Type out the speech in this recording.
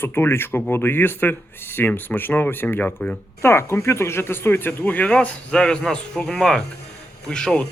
Сутулічку буду їсти. Всім смачного, всім дякую. Так, комп'ютер вже тестується другий раз. Зараз у нас Фурмарк прийшов.